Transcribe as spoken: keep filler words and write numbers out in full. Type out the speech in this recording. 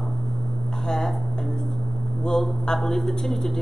have and will, I believe, continue to do.